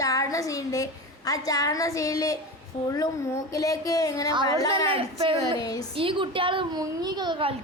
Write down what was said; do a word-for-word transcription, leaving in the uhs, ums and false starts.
ചാടുന്ന സീനുണ്ട്. ആ ചാടുന്ന സീനിൽ ഫുള്ളും മൂക്കിലേക്ക് ഇങ്ങനെ വെള്ളം അടിച്ച് കയറി. ഈ കുട്ടികൾ മുങ്ങി കളി.